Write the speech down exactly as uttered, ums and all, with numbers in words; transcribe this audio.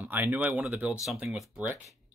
I knew I wanted to build something with brick.